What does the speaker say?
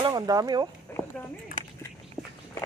Lang, ang dami oh. Ay, ang dami.